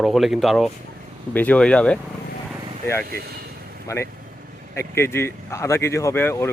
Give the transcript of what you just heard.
হলে কিন্তু আরও বেশি হয়ে যাবে এই আর কি, মানে 1 কেজি আধা কেজি হবে।